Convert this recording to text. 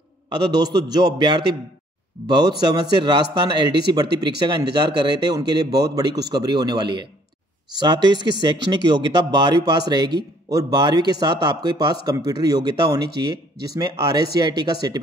अतः दोस्तों, जो अभ्यर्थी बहुत समय से राजस्थान LDC भर्ती परीक्षा का इंतजार कर रहे थे, उनके लिए बहुत बड़ी खुशखबरी होने वाली है। साथ ही इसकी शैक्षणिक योग्यता 12वीं पास रहेगी और 12वीं के साथ आपके पास कंप्यूटर योग्यता होनी चाहिए, जिसमें RSCIT का सर्टिफिकेट।